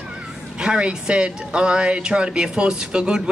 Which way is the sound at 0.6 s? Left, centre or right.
Centre.